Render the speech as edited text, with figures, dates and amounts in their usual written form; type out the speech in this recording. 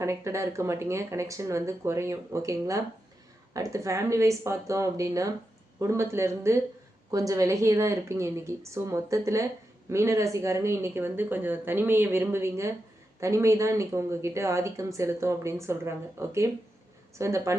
கனெக்டடாக இருக்க மாட்டீங்க, கனெக்ஷன் வந்து குறையும். ஓகேங்களா? அடுத்து ஃபேமிலி வைஸ் பார்த்தோம் அப்படின்னா குடும்பத்திலேருந்து கொஞ்சம் விலகியே தான் இருப்பீங்க இன்றைக்கி. ஸோ மொத்தத்தில் மீனராசிக்காரங்க இன்றைக்கி வந்து கொஞ்சம் தனிமையை விரும்புவீங்க. தனிமை தான் இன்றைக்கி உங்ககிட்ட ஆதிக்கம் செலுத்தும் அப்படின்னு சொல்கிறாங்க. ஓகே, ஸோ இந்த